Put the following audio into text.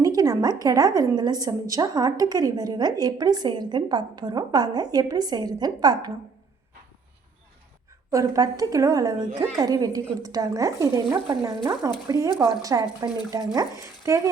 இன்றைக்கி நம்ம கெடா விருந்தில் சமைச்ச ஆட்டுக்கறி வறுவல் எப்படி செய்கிறதுன்னு பார்க்க போகிறோம். வாங்க எப்படி செய்கிறதுன்னு பார்க்கலாம். ஒரு 10 கிலோ அளவுக்கு கறி வெட்டி கொடுத்துட்டாங்க. இது என்ன பண்ணாங்கன்னா அப்படியே வாட்டர் ஆட் பண்ணிட்டாங்க. தேவையான